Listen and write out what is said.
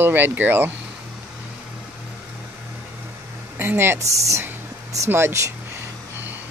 Red girl. And that's Smudge.